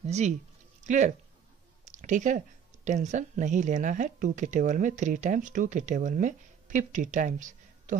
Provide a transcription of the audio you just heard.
G। Clear? ठीक है, tension नहीं लेना है। 2 के टेबल में 3 टाइम्स, 2 के टेबल में 50 टाइम्स। तो।